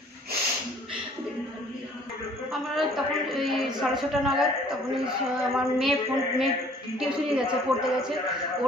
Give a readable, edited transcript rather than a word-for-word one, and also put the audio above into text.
আমরা তখন ওই 6:30 নাগাদ তখনই আমার মেয়ে টিউশনি গেছে, পড়তে গেছে।